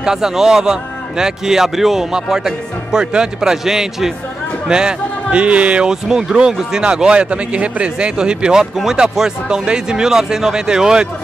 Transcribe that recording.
Casa Nova, né, que abriu uma porta importante pra gente, né? E os Mundrungos de Nagoya também, que representam o hip hop com muita força, estão desde 1998.